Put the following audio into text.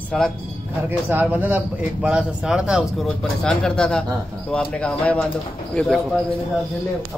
सड़क घर के साथ बांधा था, एक बड़ा सा सांड था, उसको रोज परेशान करता था। हाँ। तो आपने कहा हमारे बांधो, ये देखो। 4-5 महीने से आप झेले।